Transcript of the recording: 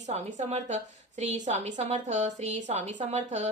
Swami Samarth, Shri Swami Samarth, Shri Swami Samarth.